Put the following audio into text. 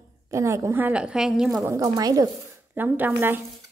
Cái này cũng hai loại khoen nhưng mà vẫn câu máy được. Lóng trong đây.